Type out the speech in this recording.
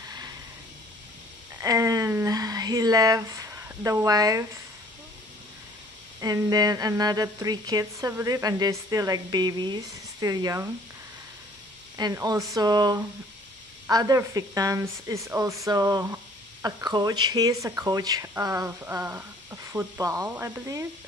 And he left the wife and then another 3 kids, I believe, and they're still like babies, still young. And also other victims is also a coach. He is a coach of football, I believe.